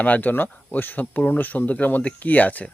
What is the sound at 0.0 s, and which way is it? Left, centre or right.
Speech, left.